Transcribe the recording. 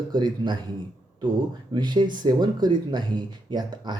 करीत नाही, तो विषय सेवन करीत नाही यात.